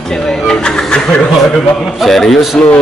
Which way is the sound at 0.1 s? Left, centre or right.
Centre.